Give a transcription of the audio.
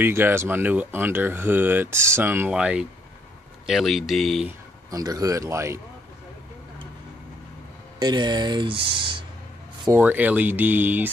You guys, my new underhood sunlight LED underhood light. It has 4 LEDs.